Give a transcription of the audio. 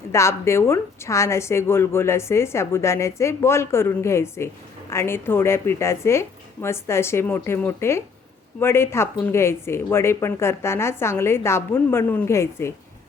दाब देऊन छान असे गोल गोल असे साबुदाण्याचे बॉल करून घ्यायचे आणि थोड्या पिठाचे मस्त असे मोठे मोठे वडे थापून घ्यायचे. वडे पण करताना चांगले दाबून बनवून घ्यायचे.